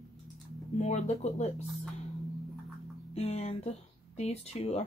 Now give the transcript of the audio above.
More liquid lips. And these two are